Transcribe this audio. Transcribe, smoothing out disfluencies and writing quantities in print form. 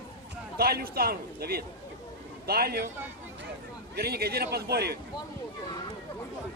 Дальню штангу, Давид. Дальню. Вероника, иди на подборе.